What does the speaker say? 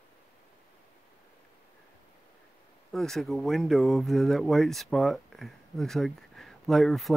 Looks like a window over there, that white spot. Looks like light reflection.